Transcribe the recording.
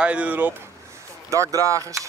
Rijden erop, dakdragers.